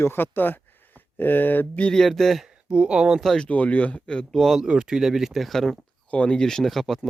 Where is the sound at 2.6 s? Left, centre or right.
Right.